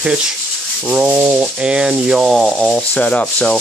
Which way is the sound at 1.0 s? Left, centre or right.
Right.